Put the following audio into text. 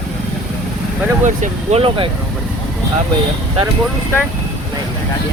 બરોબર છે, બોલો કાંઈક. હા ભાઈ, તારે બોલવું છે કાંઈ?